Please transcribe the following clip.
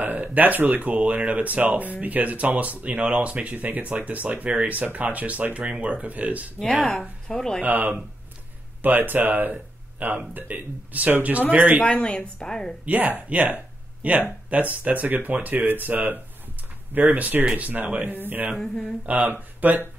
That's really cool in and of itself, because it's almost, you know, it almost makes you think it's like this like very subconscious like dream work of his. You know? Yeah, totally. So just almost very divinely inspired. Yeah. That's a good point too. It's very mysterious in that way, you know. But.